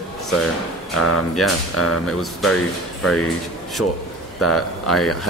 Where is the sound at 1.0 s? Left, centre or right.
Left.